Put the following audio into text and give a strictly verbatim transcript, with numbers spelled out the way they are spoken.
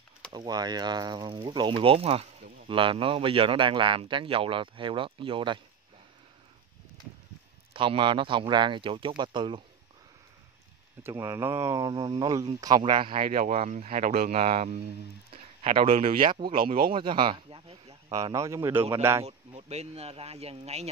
Ở ngoài uh, quốc lộ mười bốn ha. Là nó bây giờ nó đang làm tráng dầu là theo đó vô đây. Thông nó thông ra ngay chỗ chốt ba tư luôn. Nói chung là nó nó thông ra hai đầu hai đầu đường, hai đầu đường đều giáp quốc lộ mười bốn hết chứ hả? Giáp hết, giáp hết. À, nó giống như đường vành đai. Một, một bên ra ngay.